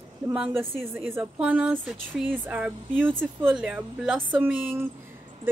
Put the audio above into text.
The mango season is upon us. The trees are beautiful, they are blossoming.